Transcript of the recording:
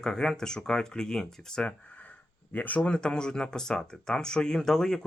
Агенти шукають клієнтів. Все. Що вони там можуть написати? Там, що їм дали якусь.